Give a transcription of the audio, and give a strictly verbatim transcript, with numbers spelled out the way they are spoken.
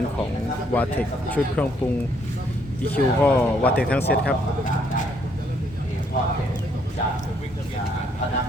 ของ วาเทคชุดเครื่องปรุง EQ ก็วาเทคทั้งเซตครับ พ่อเสร็จจาก พนัก